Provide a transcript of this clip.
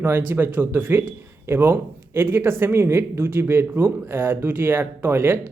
9 inch by 14 fit. এবং এদিকে একটা সেমি ইউনিট, দুইটি বেডরুম, দুইটি টয়লেট।